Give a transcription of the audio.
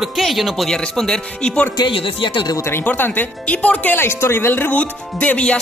Qué yo no podía responder y por qué yo decía que el reboot era importante y por qué la historia del reboot debía